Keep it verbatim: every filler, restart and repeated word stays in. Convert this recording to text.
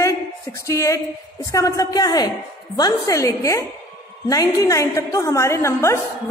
sixty eight. इसका मतलब क्या है, वन से लेके नाइन्टी नाइन तक तो हमारे नंबर्स।